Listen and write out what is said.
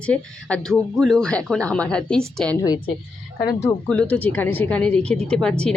আর ধূপগুলো এখন আমার হাতেই স্ট্যান্ড হয়েছে, কারণ ধূপগুলো তো যেখানে সেখানে রেখে দিতে পারছি না।